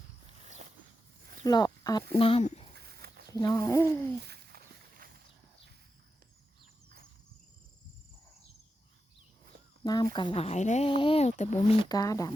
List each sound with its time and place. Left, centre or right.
0.4 s a sound: right
1.5 s speech: centre
2.7 s a sound: right
3.3 s speech: centre
4.2 s walk: right
9.8 s speech: centre
11.9 s speech: centre